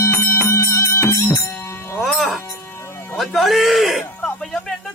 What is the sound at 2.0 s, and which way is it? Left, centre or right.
Music, centre.